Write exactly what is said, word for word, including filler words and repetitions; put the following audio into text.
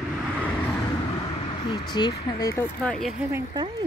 You definitely look like you're having babies.